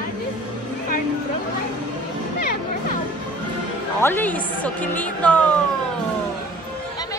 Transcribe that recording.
Carne de frango, né? É, normal. Olha isso, que lindo!